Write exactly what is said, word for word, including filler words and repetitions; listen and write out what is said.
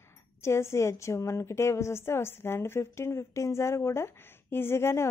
చేసేయచ్చు. మనకి టేబుల్స్ వస్తే వస్తుంది. And fifteen fifteen sir కూడా ఈజీగానే.